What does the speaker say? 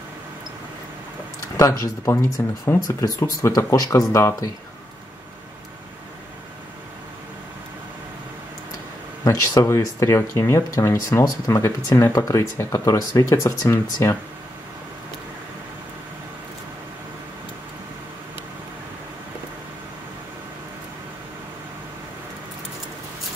Также из дополнительных функций присутствует окошко с датой. На часовые стрелки и метки нанесено светонакопительное покрытие, которое светится в темноте.